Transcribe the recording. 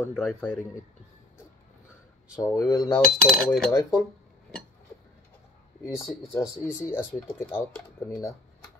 Dry firing it. So we will now stow away the rifle. Easy, it's as easy as we took it out kanina.